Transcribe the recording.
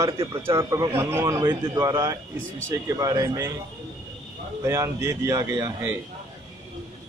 भारतीय प्रचार प्रमुख मनमोहन वैद्य द्वारा इस विषय के बारे में बयान दे दिया गया है।